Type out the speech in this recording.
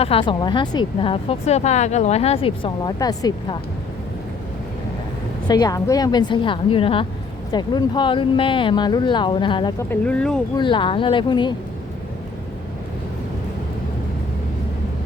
ราคา 250 นะคะ พวกเสื้อผ้าก็ 150 280 ค่ะ สยามก็ยังเป็นสยามอยู่นะคะ จากรุ่นพ่อรุ่นแม่มารุ่นเรานะคะ แล้วก็เป็นรุ่นลูกรุ่นหลานอะไรพวกนี้